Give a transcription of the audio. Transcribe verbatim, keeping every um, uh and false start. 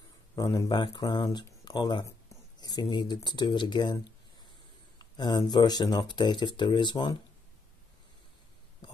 Run in background, all that if you needed to do it again. And version update if there is one.